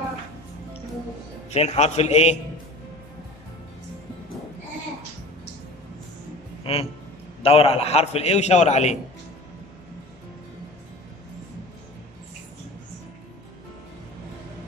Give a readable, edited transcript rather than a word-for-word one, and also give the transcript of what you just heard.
فين حرف ال A؟ دور على حرف ال A وشاور عليه.